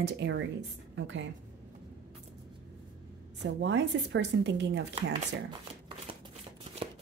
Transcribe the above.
Aries. Okay. So why is this person thinking of Cancer?